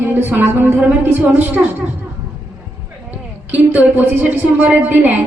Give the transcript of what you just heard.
হিন্দু সনাতন ধর্মের কিছু অনুষ্ঠান, কিন্তু ওই 25শে ডিসেম্বরের দিনে।